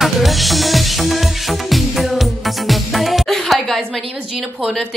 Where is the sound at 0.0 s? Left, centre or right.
Centre.